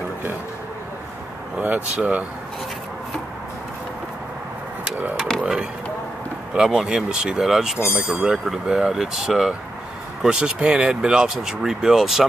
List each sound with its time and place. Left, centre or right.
2.0 s speech: right
5.1 s a sound: centre
6.5 s speech: centre